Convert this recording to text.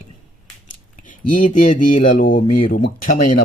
ఈ తేదీలలో మీరు ముఖ్యమైన